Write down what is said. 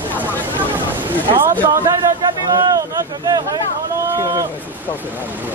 好，保泰的嘉宾们，我们要准备回头喽。